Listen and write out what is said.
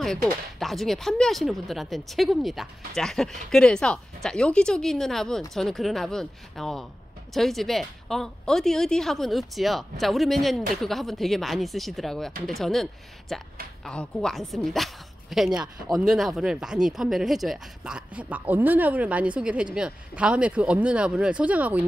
하고 나중에 판매하시는 분들한테는 최고입니다. 자, 그래서 자, 여기저기 있는 화분, 저는 그런 화분 저희 집에 어디 어디 화분 없지요. 자, 우리 매니아님들 그거 화분 되게 많이 쓰시더라고요. 근데 저는 자, 그거 안 씁니다. 왜냐, 없는 화분을 많이 판매를 해줘야, 없는 화분을 많이 소개를 해주면 다음에 그 없는 화분을 소장하고 있는